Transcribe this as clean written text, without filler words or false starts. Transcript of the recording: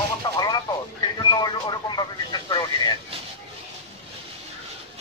অবস্থা ভালো না তো, সেই জন্য ওরকম ভাবে বিশ্বাস করে উঠিনি আর কি।